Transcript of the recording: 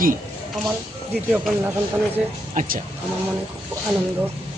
কি? আমার দ্বিতীয় কন্যা সন্তান হয়েছে। আচ্ছা। আমার মনে খুব আনন্দ।